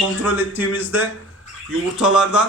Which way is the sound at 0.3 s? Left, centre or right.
Centre.